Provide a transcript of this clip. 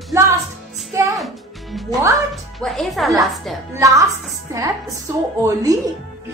Last step. What? What is our last step? Last step? So early?